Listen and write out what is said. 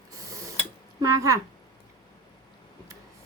มาค่ะ